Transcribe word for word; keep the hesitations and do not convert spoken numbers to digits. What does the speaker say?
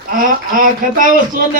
ಆ ಆ ಕಥಾವಸ್ತುವನ್ನು.